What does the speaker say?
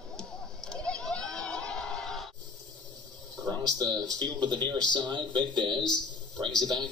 Across the field to the near side, Mendez brings it back.